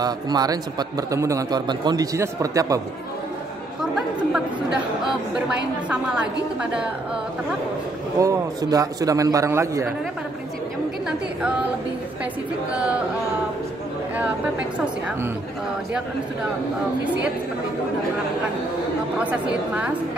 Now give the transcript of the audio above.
Kemarin sempat bertemu dengan korban, kondisinya seperti apa, Bu? Korban sempat sudah bermain bersama lagi kepada terlapor. Oh, sudah main bareng lagi ya? Sebenarnya pada prinsipnya mungkin nanti lebih spesifik ke Peksos ya, untuk dia kan sudah visit seperti itu, sudah melakukan proses litmas.